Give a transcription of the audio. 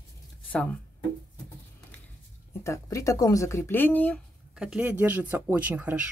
Сам. Итак, при таком закреплении каттлея держится очень хорошо.